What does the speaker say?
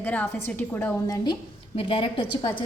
దగ్గర ఆ ఫెసిలిటీ కూడా ఉందండి. మీరు డైరెక్ట్ వచ్చి పర్చేస్.